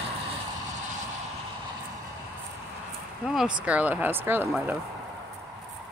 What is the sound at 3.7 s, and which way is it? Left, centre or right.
Speech, centre.